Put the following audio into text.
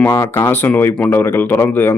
காச நோய் போன்றவர்கள் தொடர்ந்து.